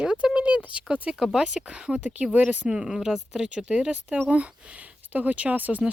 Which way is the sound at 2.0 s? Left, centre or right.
Right.